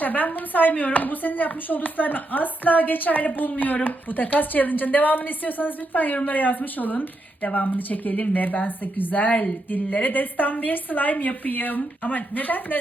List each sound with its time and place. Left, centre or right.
0.0 s a woman's voice: left